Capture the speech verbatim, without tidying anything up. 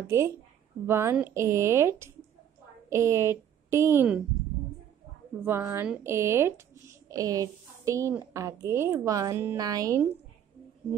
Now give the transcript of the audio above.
आगे one eight eighteen, one eight eighteen. आगे one nine.